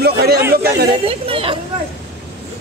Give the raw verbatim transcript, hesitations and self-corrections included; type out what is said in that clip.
लोग खड़े, हम लोग क्या करें?